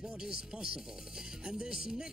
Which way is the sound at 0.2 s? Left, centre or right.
Right.